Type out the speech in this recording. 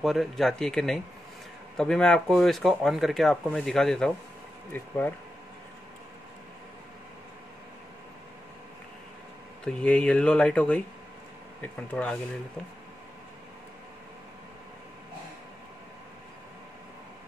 पर जाती है कि नहीं। तभी मैं आपको इसको ऑन करके आपको मैं दिखा देता हूँ एक बार। तो ये येलो लाइट हो गई, एक मिनट थोड़ा आगे ले लेता हूँ।